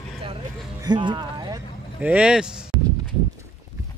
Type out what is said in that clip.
Yes.